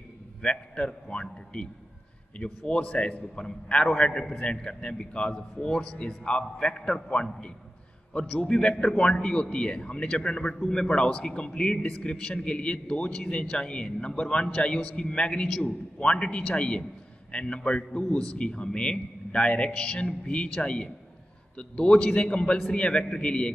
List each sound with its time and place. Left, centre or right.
0.4 s a man's voice: centre
8.4 s a man's voice: centre